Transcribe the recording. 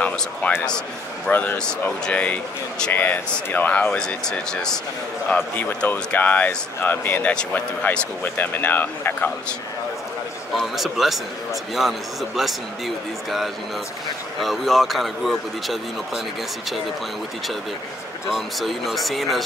Thomas Aquinas brothers, OJ, Chance, you know, how is it to just be with those guys, being that you went through high school with them and now at college? It's a blessing, to be honest. It's a blessing to be with these guys, you know. We all kind of grew up with each other, you know, playing against each other, playing with each other. So, you know, seeing us